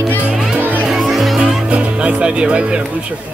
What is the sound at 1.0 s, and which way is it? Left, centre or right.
Music, centre.